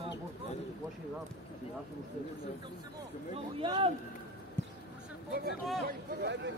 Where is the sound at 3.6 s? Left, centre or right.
Right.